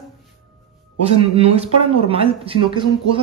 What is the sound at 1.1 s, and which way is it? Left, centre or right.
Speech, centre.